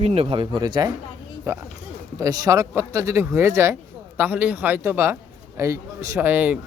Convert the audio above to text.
বিভিন্নভাবে ভরে যায়। তো সড়ক পথটা যদি হয়ে যায় তাহলেই হয়তো বা এই।